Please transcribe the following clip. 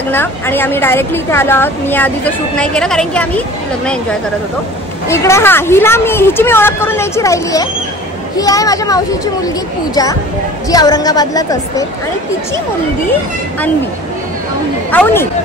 लग्न आणि आम्ही डायरेक्टली इथे आलो आहोत. मी आधीचं शूट नाही केलं, कारण की आम्ही लग्न एन्जॉय करत होतो इकडे. हा, हिची मी ओळख करून द्यायची राहिली आहे. ही आहे माझ्या मावशीची मुलगी पूजा, जी औरंगाबादलाच असते आणि तिची मुलगी अन्वी, अवनी.